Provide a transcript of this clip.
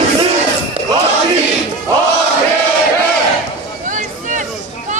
Hırsız.